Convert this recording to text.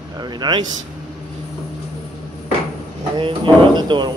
Very nice. And your other door.